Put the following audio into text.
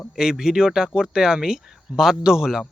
এই ভিডিওটা করতে আমি বাধ্য হলাম।